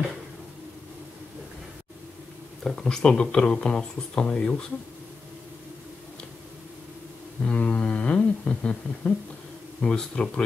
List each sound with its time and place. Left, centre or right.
2.6 s speech: centre
7.4 s a sound: centre
9.8 s speech: centre